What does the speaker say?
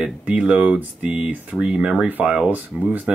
It deloads the three memory files, moves them